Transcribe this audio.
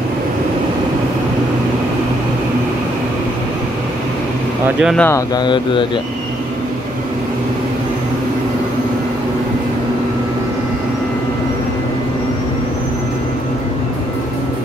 好，就这样，感谢再见。